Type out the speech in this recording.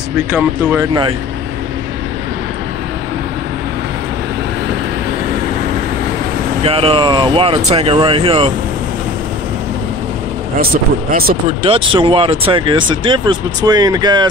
Be coming through at night. Got a water tanker right here. That's a production water tanker. It's a difference between the guys